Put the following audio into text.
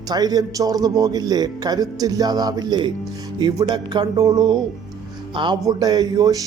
ധൈര്യം ചോർന്നു പോകില്ലേ? കരുത്തില്ലാതാവില്ലേ? ഇവിടെ കണ്ടോളൂ, അവിടെ.